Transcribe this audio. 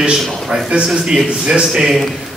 Additional, right? This is the existing